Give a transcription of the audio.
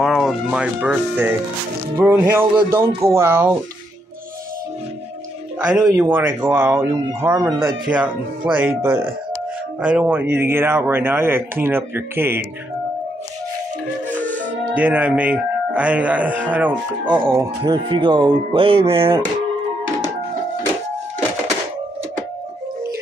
Tomorrow's my birthday. Brunhilde, don't go out. I know you want to go out. Harmon let you out and play, but I don't want you to get out right now. I got to clean up your cage. Then I may, I don't, uh-oh, here she goes. Wait a minute.